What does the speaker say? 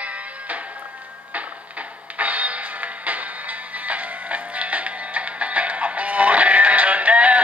I pulled into